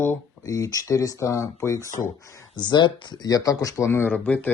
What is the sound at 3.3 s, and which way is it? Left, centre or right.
Speech, left.